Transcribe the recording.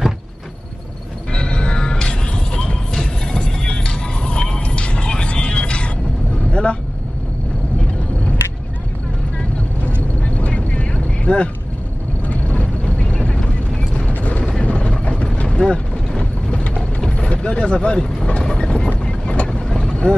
Hello. Eh. Eh. Katikati ya safari.